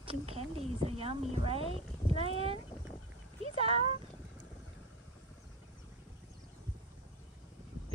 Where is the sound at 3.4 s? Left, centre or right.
Centre.